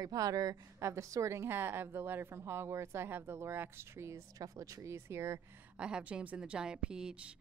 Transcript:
Potter. I have the Sorting Hat. I have the letter from Hogwarts. I have the Lorax trees, Truffula trees here. I have James and the Giant Peach.